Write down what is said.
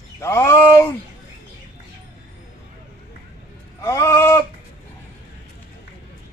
Down. Up.